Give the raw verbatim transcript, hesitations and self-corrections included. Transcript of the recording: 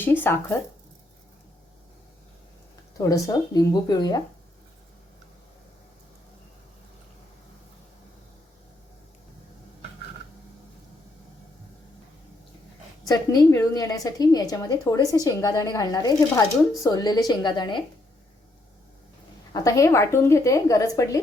साखर, थोडंसं लिंबू पिळूया. चटणी मिळून येण्यासाठी मी याच्यामध्ये थोडेसे शेंगादाणे घालणार आहे. हे भाजून सोललेले शेंगादाणे आहेत. आता हे वाटून घेते, गरज पडली.